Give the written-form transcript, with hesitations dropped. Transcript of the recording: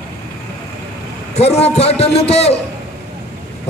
కరువు కాటన్లతో.